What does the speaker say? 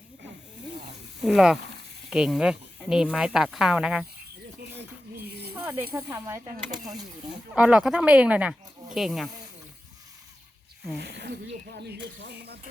เหรอเก่งเลยนี่ไม้ตากข้าวนะคะ พ่อเด็กเขาทำไว้ตั้งแต่เขาอยู่นะ อ๋อเหรอเขาทำเองเลยนะเก่งอ่ะ